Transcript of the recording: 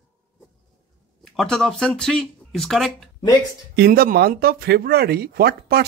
অর্থাৎ option 3 is correct. Next, in the month of February what